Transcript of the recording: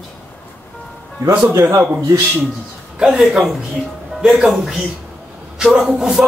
Ibibazo byawe ntabwo mbyishingiye. Kandi reka nkubwire, nshobora kukuva.